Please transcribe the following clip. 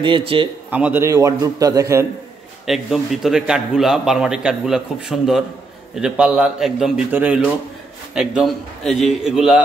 দিয়েছে আমাদের এই ওয়ার্ডরোবটা দেখেন, একদম ভিতরে কাঠগুলা, বার্মাটিক কাঠগুলা খুব সুন্দর। এই যে পাল্লার একদম ভিতরে হইলো একদম এই যে এগুলা।